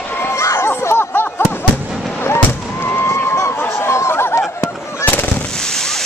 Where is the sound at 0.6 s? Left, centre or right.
Left.